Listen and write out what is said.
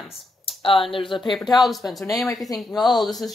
And there's a paper towel dispenser. Now you might be thinking, oh, this is